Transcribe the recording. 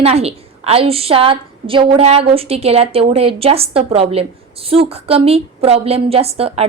नाही. आयुष्यात जेवढ्या गोष्टी केल्या तेवढे जास्त प्रॉब्लेम, सुख कमी, प्रॉब्लेम जास्त.